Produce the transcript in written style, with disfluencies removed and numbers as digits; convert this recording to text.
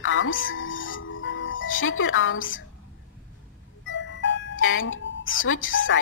Arms. Shake your arms and switch sides.